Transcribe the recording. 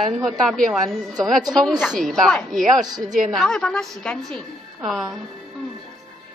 或大便完，总要冲洗吧，也要时间呐。他会帮他洗干净。啊。嗯。